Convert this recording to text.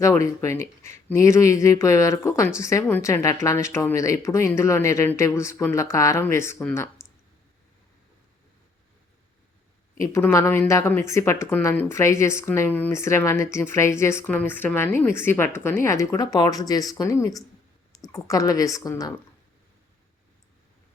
ఉడికిపోయినాయి. నీరు ఎగిరిపోయే వరకు కొంచెంసేపు ఉంచండి అట్లానే స్టవ్ మీద. ఇప్పుడు ఇందులోనే 2 టేబుల్ స్పూన్ల కారం వేసుకుందాం. ఇప్పుడు మనం ఇందాక మిక్సీ పట్టుకున్న ఫ్రై చేసుకున్న మిశ్రమాన్ని మిక్సీ పట్టుకొని అది కూడా పౌడర్ చేసుకొని కుక్కర్లో వేసుకుందాం.